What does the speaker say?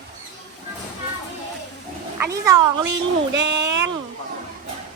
อันที่สองลิงหูแดง